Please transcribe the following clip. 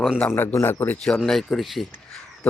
বান্দা, আমরা গুনাহ করেছি, অন্যায় করেছি। তো।